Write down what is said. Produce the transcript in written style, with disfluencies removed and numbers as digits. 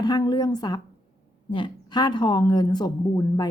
ทั่งเรื่องทรัพย์ เนี่ยถ้าทองเงินสมบูรณ์ใบ